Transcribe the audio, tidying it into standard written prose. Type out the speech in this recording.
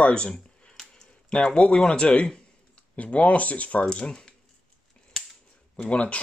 Frozen. Now what we want to do is, whilst it's frozen, we want to